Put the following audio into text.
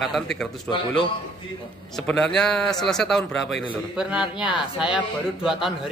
Angkatan 320. Sebenarnya selesai tahun berapa ini, Lur? Sebenarnya saya baru 2 tahun hari.